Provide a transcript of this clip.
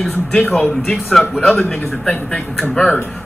Niggas who dick hold and dick suck with other niggas that think that they can converge.